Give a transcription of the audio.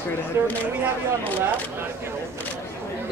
Sir, may we have you on the left?